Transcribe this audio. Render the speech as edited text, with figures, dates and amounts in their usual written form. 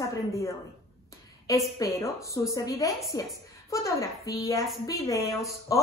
Aprendido hoy. Espero sus evidencias, fotografías, videos o